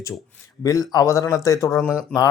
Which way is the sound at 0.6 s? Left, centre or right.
Left.